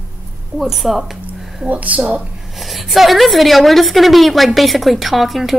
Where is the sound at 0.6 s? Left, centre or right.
Centre.